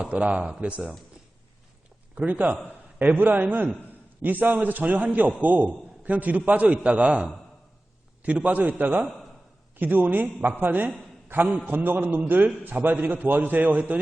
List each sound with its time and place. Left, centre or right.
0.0 s a man's voice: right
2.1 s a man's voice: right